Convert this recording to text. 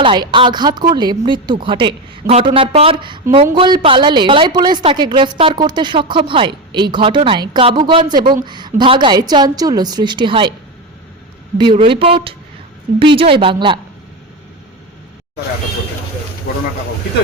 গলায় আঘাত করলে মৃত্যু ঘটে। ঘটনার পর মঙ্গল পালালে ধলাই পুলিশ তাকে গ্রেফতার করতে সক্ষম হয়। এই ঘটনায় কাবুগঞ্জ এবং ভাগায় চাঞ্চল্য সৃষ্টি হয়। Bureau report, Bijoy Bangla. ঘটনাটা।